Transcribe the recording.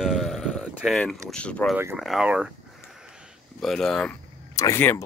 10, which is probably like an hour. But I can't.